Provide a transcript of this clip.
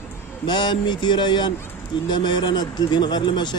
Ma mi t-ira yan, illa ma iran ad d-ldin ɣir lmacakil.